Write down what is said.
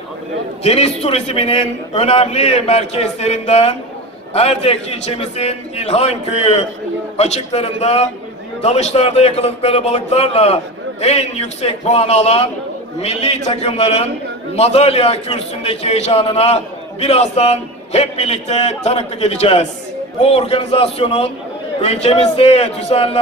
Deniz turizminin önemli merkezlerinden Erdek ilçemizin İlhan Köyü açıklarında dalışlarda yakaladıkları balıklarla en yüksek puanı alan milli takımların madalya kürsüsündeki heyecanına birazdan hep birlikte tanıklık edeceğiz. Bu organizasyonun ülkemizde düzenlenmesi